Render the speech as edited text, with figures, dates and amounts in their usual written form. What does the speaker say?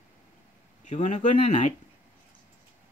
Do you want to go night-night?